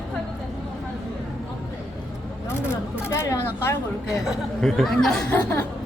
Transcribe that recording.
이 정도면 돗자리 하나 깔고 이렇게.